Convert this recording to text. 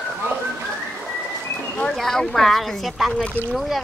Đi cho ông bà là xe tăng ở trên núi.